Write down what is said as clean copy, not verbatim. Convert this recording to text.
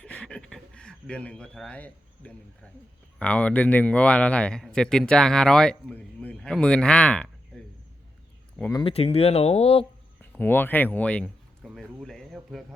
เดือนหนึ่งก็เท่าไรเดือนหนึ่งเท่าไร เอาเดือนหนึ่งก็ว่าแล้วเท่าไหร่เสียตินจ้าง500 หมื่นห้า ก็15,000 เออ โอ้มันไม่ถึงเดือนหรอกหัวแค่หัวเอง ก็ไม่รู้แล้วเพื่อเขา